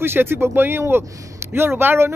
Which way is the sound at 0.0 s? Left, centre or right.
Right.